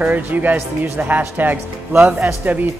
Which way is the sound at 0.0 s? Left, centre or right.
Right.